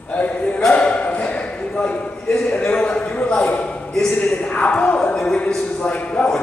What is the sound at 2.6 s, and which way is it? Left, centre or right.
A man's voice, centre.